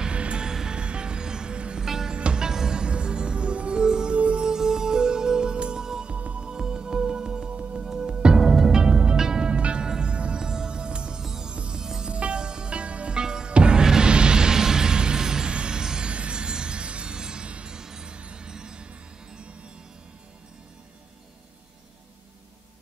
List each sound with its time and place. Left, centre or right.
0.0 s music: right
0.5 s music: centre
1.9 s music: centre
2.1 s music: right
2.4 s music: centre
4.5 s music: centre; by 6.4 s right
6.4 s music: centre
8.5 s music: centre
8.8 s music: right
11.5 s music: right
11.8 s music: centre
12.1 s music: right
16.1 s music: right